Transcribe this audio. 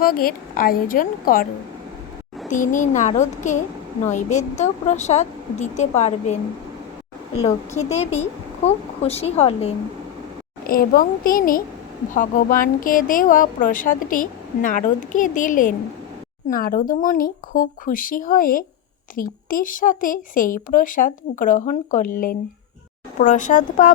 ভোগের আয়োজন করো। তিনি নারদকে নৈবেদ্য প্রসাদ দিতে পারবেন। লক্ষ্মী দেবী খুব খুশি হলেন এবং তিনি ভগবানকে দেওয়া প্রসাদটি নারদকে দিলেন। নারদমুনি খুব খুশি হয়ে তৃপ্তির সাথে সেই প্রসাদ গ্রহণ করলেন। প্রসাদ।